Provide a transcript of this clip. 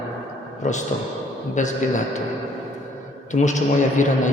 Просто без білету. Тому що моя віра.